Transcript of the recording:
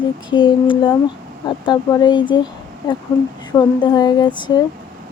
খেয়ে নিলাম। আর তারপরে এই যে এখন সন্ধে হয়ে গেছে।